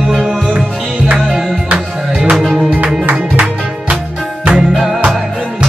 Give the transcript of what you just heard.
없이 나는 못 살아요. 내 말은.